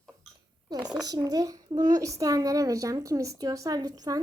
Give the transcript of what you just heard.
Neyse, şimdi bunu isteyenlere vereceğim. Kim istiyorsa lütfen.